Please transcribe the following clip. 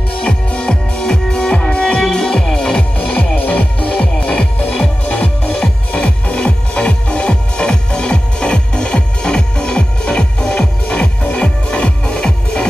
(no speech)